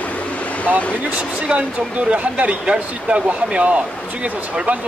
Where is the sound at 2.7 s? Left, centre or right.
Right.